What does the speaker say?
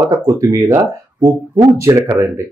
కొత్తిమీర, ఉప్పు, జీలకర్ర అండి.